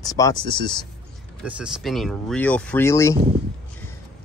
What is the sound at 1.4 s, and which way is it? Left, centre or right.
Speech, centre.